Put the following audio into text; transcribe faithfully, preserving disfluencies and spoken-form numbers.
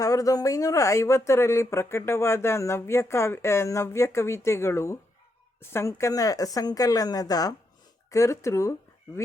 ಸಾವಿರದ ಒಂಬೈನೂರ ಐವತ್ತರಲ್ಲಿ ಪ್ರಕಟವಾದ ನವ್ಯ ಕಾವ್ಯ ನವ್ಯ ಕವಿತೆಗಳು ಸಂಕನ ಸಂಕಲನದ ಕರ್ತೃ.